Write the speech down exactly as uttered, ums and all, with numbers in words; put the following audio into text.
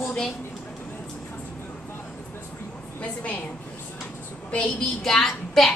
Mister Man. Baby got back.